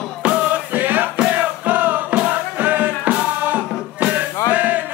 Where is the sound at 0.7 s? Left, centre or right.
Right.